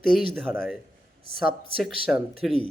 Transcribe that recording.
23 ধারায় সাবসেকশন 3।